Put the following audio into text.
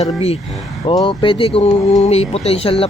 O pwede kung may potential na.